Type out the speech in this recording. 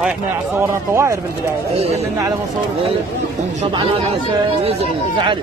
هاي إحنا صورنا الطوائر بالبداية، قلنا على مصور. طبعا أنا هسه زعلت.